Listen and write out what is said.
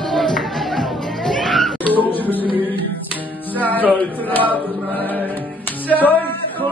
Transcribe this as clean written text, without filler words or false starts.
Soms niet, zij trouwt mij. Zij.